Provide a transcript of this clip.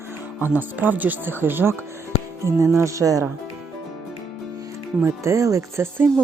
А насправді ж це хижак і ненажера. Метелик – це символ.